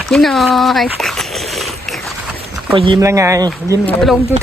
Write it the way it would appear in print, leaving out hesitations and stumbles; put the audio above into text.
ยิ้มหน่อย ก็ยิ้มแล้วไง ยิ้ม เอาไปลง